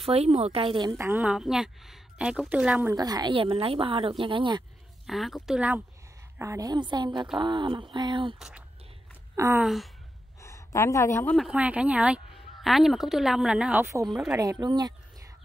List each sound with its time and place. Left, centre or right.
0.0 s a woman's voice: right
5.0 s a woman's voice: centre
8.4 s a woman's voice: centre
10.4 s a woman's voice: centre